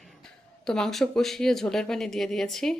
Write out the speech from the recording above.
তো মাংস কষিয়ে ঝোলের পানি দিয়ে দিয়েছি।